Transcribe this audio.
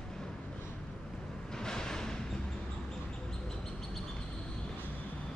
(no speech)